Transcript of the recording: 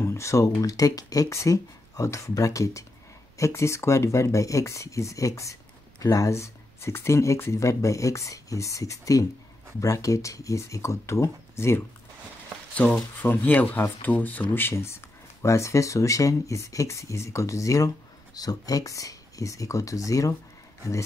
So we'll take x out of bracket. X squared divided by x is x plus 16x divided by x is 16, bracket is equal to 0. So from here we have two solutions, whereas first solution is x is equal to 0, so x is equal to 0, and the